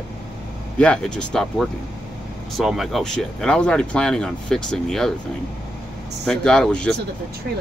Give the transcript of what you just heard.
Yeah, it just stopped working. So I'm like, oh shit. And I was already planning on fixing the other thing. Thank God it was just... So that the trailer.